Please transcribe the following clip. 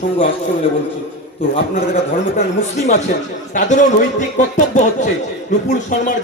আসছে বলে বলছি। তো আপনারা যারা ধর্মপ্রাণ মুসলিম আছেন তাদেরও নৈতিক কর্তব্য হচ্ছে নুপুর শর্মার।